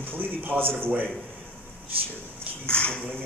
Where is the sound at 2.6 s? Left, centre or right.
Left.